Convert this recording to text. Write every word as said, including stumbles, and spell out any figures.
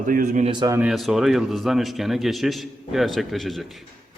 yüz milisaniye sonra yıldızdan üçgene geçiş gerçekleşecek.